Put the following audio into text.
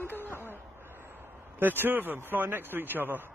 There's two of them flying next to each other.